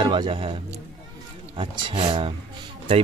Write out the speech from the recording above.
दरवाजा है। अच्छा।